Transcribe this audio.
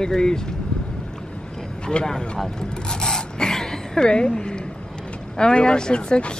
Degrees. Go down. Right? Oh my gosh, it's so